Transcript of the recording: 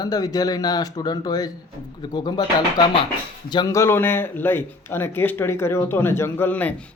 નાલંદા વિદ્યાલયના સ્ટુડન્ટોએ ઘોઘંબા તાલુકામાં જંગલોને લઈ અને કેસ સ્ટડી કર્યો હતો અને જંગલને.